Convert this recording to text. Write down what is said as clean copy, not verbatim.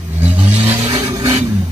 (no speech)